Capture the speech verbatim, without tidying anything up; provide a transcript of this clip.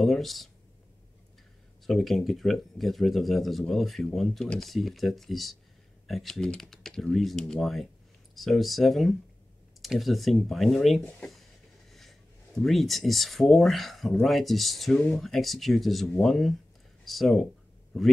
Others. So we can get rid, get rid of that as well if you want to, and see if that is actually the reason why. So seven, if the thing binary, read is four, write is two, execute is one. So read.